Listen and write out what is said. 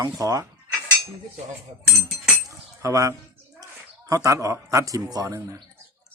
องขอ 42ครับ เพราะว่าเขาตัดออกตัดถิ่มขอหนึ่งนะ